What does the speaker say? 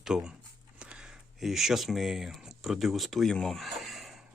І зараз ми продегустуємо.